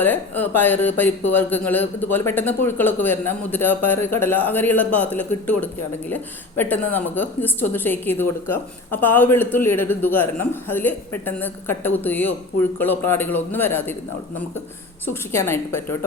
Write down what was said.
പയറ്, പരിപ്പ് വർഗ്ഗങ്ങൾ, ഇതുപോലെ പെട്ടെന്ന് പുഴുക്കളൊക്കെ വരുന്ന മുതിര, പയറ്, കടല അങ്ങനെയുള്ള ഭാഗത്തിലൊക്കെ ഇട്ട് കൊടുക്കുകയാണെങ്കിൽ പെട്ടെന്ന് നമുക്ക് ജസ്റ്റ് ഒന്ന് ഷേക്ക് ചെയ്ത് കൊടുക്കാം. അപ്പോൾ ആ വെളുത്തുള്ളിയുടെ ഒരു ഇത് കാരണം അതിൽ പെട്ടെന്ന് കട്ട കുത്തുകയോ പുഴുക്കളോ പ്രാണികളോ ഒന്നും വരാതിരുന്നോളും, നമുക്ക് സൂക്ഷിക്കാനായിട്ട് പറ്റും കേട്ടോ.